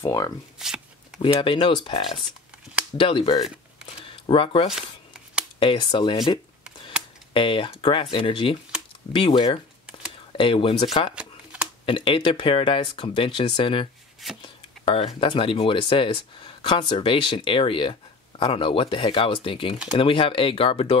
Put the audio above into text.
Form. We have a Nosepass, Delibird, Rockruff, a Salandit, a Grass Energy, Beware, a Whimsicott, an Aether Paradise Convention Center, or that's not even what it says, Conservation Area. I don't know what the heck I was thinking. And then we have a Garbodor.